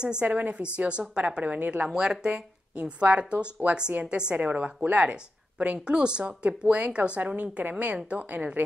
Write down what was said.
Ser beneficiosos para prevenir la muerte, infartos o accidentes cerebrovasculares, pero incluso que pueden causar un incremento en el riesgo.